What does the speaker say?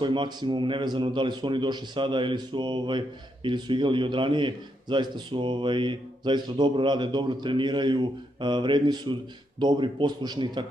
Maksimum, nevezano da li su oni došli sada ili su igrali od ranije, zaista dobro rade, dobro treniraju, vredni su, dobri, poslušni, tako.